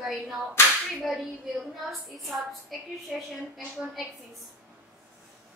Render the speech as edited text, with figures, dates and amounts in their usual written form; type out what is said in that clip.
By now everybody will know if such accusation even exists.